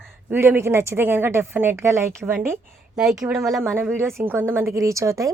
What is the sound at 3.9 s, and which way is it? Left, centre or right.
A woman's voice, right.